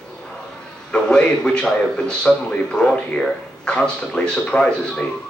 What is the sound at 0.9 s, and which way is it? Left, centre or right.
A man's voice, centre.